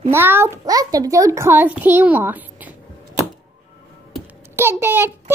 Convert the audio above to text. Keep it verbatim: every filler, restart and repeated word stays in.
Now, last episode, Cause Team lost. Get there.